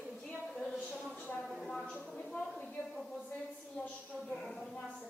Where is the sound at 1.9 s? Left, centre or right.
Centre.